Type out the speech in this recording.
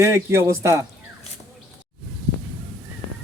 কি অবস্থা?